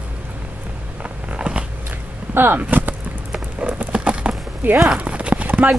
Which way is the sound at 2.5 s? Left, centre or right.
Right.